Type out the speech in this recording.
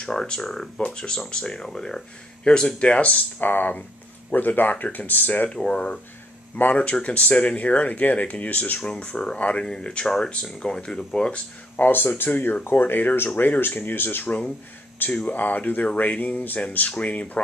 Charts or books or something sitting over there. Here's a desk where the doctor can sit or monitor can sit in here, and again, they can use this room for auditing the charts and going through the books. Also, too, your coordinators or raters can use this room to do their ratings and screening process.